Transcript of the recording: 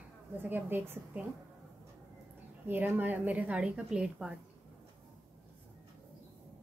जैसा कि आप देख सकते हैं, ये रहा मेरे साड़ी का प्लेट पार्ट।